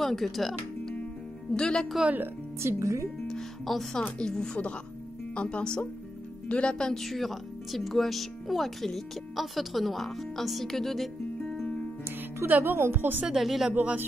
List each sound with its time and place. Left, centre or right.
0.0 s a woman's voice: centre
2.6 s speech: right
3.3 s a woman's voice: centre
12.4 s speech: right
12.7 s speech: right
13.4 s speech: centre